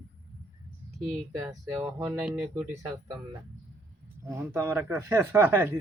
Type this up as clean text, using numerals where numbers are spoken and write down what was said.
ঠিক আছে, ওহন আইনে গুটি ছাড়তাম না। এখন তো আমার একটা ফেস।